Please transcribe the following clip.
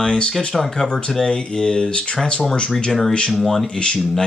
My sketched on cover today is Transformers Regeneration 1, issue